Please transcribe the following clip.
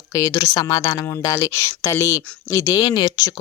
ఎదురు సమాధానం ఉండాలి. తల్లి, ఇదే నేర్చుకో.